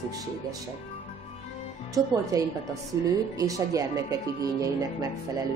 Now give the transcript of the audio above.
Szükségesek. Csoportjainkat a szülők és a gyermekek igényeinek megfelelően.